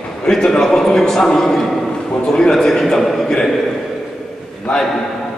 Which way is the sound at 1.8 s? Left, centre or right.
Left.